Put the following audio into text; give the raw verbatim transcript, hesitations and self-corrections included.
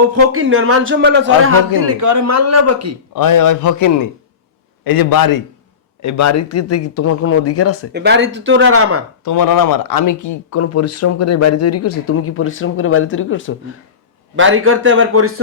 ও ফকির মান সম্মান আছে, ওরে হাত আর ফকির দিলে কি, ওরে মারলে বা কি? ওই ওই ফকিরনি। এই যে বাড়ি, এই বাড়িতে কি তোমার কোনো অধিকার আছে? এ বাড়ি তো তোর আর আমার। তোমার আর আমার। আমি কি কোনো পরিশ্রম করে এই বাড়ি তৈরি করছি? তুমি কি পরিশ্রম করে বাড়ি তৈরি করছো? বাড়ি করতে আবার পরিশ্রম।